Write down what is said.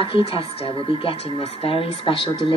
Lucky tester will be getting this very special delivery.